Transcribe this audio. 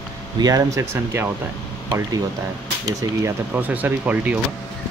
VRM section क्या होता है, फॉल्टी होता है। जैसे कि या तो प्रोसेसर ही फॉल्टी होगा।